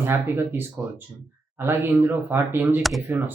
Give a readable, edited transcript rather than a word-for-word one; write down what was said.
హ్యాపీగా తీసుకోవచ్చు. అలాగే ఇందులో 40 mg caffeine.